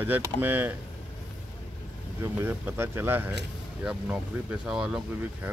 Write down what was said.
Budget में जो मुझे पता चला है कि अब नौकरी पेशा वालों की भी खैर।